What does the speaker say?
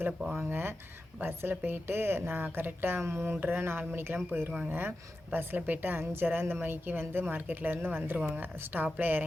போவாங்க. பஸ்ஸில் போயிட்டு நான் கரெக்டாக 3:30 4 மணிக்கெலாம் போயிடுவாங்க. பஸ்ஸில் போயிட்டு 5:30 அந்த மணிக்கு வந்து மார்க்கெட்லேருந்து வந்துடுவாங்க. ஸ்டாப்பில்.